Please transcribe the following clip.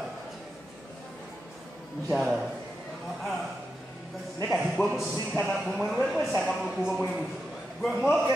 Mukyala. Ne kati gwe musisinkana mumwe mwesanga mu lukuubo bwe muti. Mwogera.